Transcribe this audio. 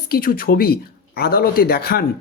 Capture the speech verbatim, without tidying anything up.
কিছু ছবি আদালতে দেখান।